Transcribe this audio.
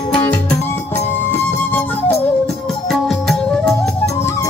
(no speech)